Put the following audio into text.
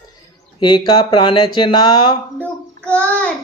एका प्राण्याचे नाव? डुक्कर.